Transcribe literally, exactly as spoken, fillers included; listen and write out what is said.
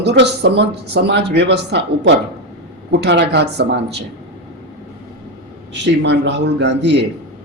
તંદુરસ્ત સમાજ સમાજ વ્યવસ્થા ઉપર કુઠારાઘાત સમાન છે. શ્રીમાન રાહુલ ગાંધીએ.